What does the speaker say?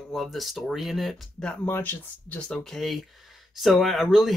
Love the story in it that much. It's just okay. So I really